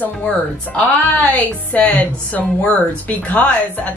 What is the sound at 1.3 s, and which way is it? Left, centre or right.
A woman's voice, left.